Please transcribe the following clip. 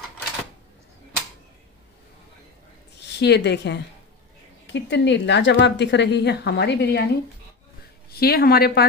ये देखें कितनी लाजवाब दिख रही है हमारी बिरयानी। ये हमारे पास।